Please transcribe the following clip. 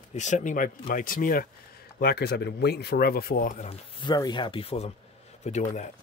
They sent me my Tamiya lacquers I've been waiting forever for, and I'm very happy for them for doing that.